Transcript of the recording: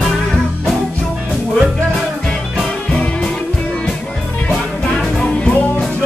My mojo working. I got the mojo.